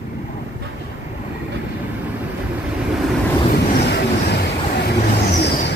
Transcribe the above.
(no speech)